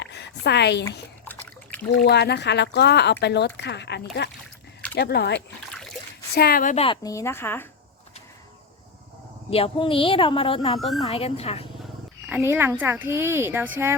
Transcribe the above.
ใส่ บัวนะคะ แล้วก็เอาไปรดค่ะ อันนี้ก็ เรียบร้อย แช่ไว้แบบนี้นะคะ เดี๋ยวพรุ่งนี้เรามารดน้ำต้นไม้กันค่ะ อันนี้หลังจากที่เราแช่